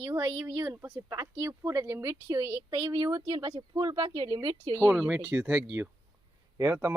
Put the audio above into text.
Eve હોય ઈવ્યું ને પછી પાક્યું ફૂલ એટલે મીઠ્યું. એક તો ઈવ્યું હતું ને પછી ફૂલ પાક્યું એટલે મીઠ્યું. ફૂલ મીઠું થઈ ગયું. એ.